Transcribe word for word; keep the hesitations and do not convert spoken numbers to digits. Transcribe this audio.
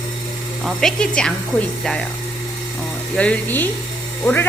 어, 뺏기지 않고 있어요. 어, 열이 오르락.